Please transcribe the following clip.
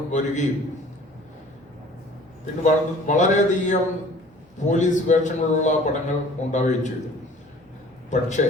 വരികയും പിന്നെ വളരെയധികം പോലീസ് വേഷങ്ങളുള്ള പടങ്ങൾ ഉണ്ടാവുകയും ചെയ്തു. പക്ഷേ